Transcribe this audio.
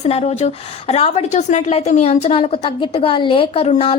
రోజు. రాబడి చూసినట్లయితే మీ అంచనాలకు తగ్గట్టుగా లేక రుణాలు.